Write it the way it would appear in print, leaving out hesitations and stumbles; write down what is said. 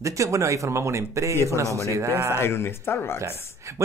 De hecho, bueno, ahí formamos una empresa, una sociedad. Empresa, en un Starbucks. Claro.